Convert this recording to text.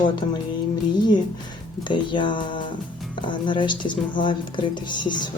Робота моєї мрії, де я нарешті змогла відкрити всі свої.